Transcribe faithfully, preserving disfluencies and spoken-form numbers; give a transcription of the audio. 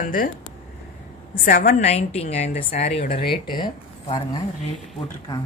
வந்து செவன் நைன்ட்டிங்க இந்த சாரியோட ரேட்டு. பாருங்கள், ரேட் போட்டிருக்காங்க.